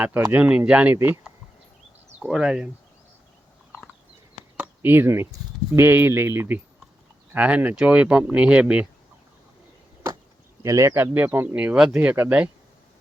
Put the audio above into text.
આ તો જૂની જાણીતી કોરાજન ઈરની બે ઈ લઈ લીધી. આ હે ને 24 પંપની હે બે, એટલે એકાદ બે પંપની વધી કદાચ.